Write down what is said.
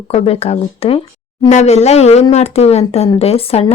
ಹುರ್ಕೋಬೇಕಾಗುತ್ತೆ. ನಾವೆಲ್ಲ ಏನು ಮಾಡ್ತೀವಿ ಅಂತಂದರೆ ಸಣ್ಣ.